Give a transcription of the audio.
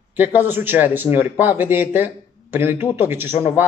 Che cosa succede, signori? Qua vedete prima di tutto che ci sono